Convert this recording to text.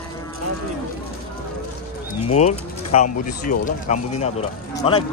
Мол камбудиси yo'q, kambuди надора. Mana.